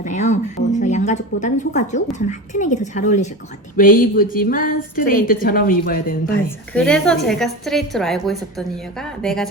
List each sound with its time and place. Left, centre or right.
0.0 s speech: left
6.7 s a woman's voice: centre